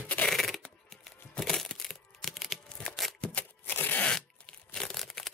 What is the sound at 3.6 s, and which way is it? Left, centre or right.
Crushing, left.